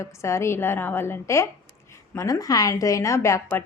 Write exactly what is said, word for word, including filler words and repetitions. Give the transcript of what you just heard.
ఒకసారి ఇలా రావాలంటే మనం హ్యాండ్ అయినా బ్యాక్ పార్ట్.